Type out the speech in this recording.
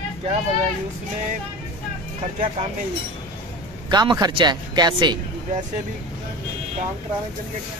क्या मजा है उसमें, खर्चा कम है। कम खर्चा है, कैसे? वैसे भी काम कराने के लिए।